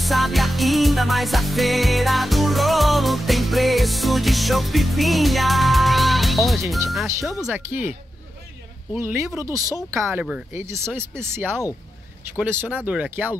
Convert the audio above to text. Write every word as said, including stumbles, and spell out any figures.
Sabe ainda, mas a feira do rolo tem preço de chopipinha. Ó, gente, achamos aqui o livro do Soul Calibur, edição especial de colecionador. Aqui é a